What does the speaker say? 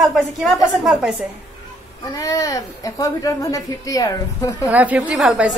ভাল পাইছে, কিমান পাৰ্চেণ্ট ভাল পাইছে? মানে 100ৰ ভিতৰত মানে 50 আৰু। মানে 50 ভাল পাইছে।